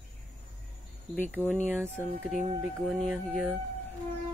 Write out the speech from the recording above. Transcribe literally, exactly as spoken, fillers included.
Begonia, some cream begonia here.